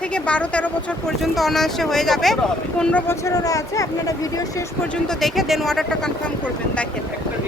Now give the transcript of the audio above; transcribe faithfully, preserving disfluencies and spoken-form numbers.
থেকে বারো তেরো বছর পর্যন্ত অনায়াসে হয়ে যাবে, পনেরো বছরেরও আছে। আপনারা ভিডিও শেষ পর্যন্ত দেখে দেন অর্ডারটা কনফার্ম করবেন। দেখেন।